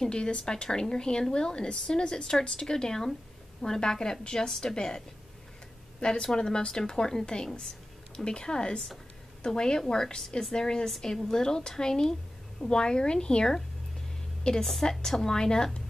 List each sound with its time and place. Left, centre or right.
0.0 s a woman's voice: left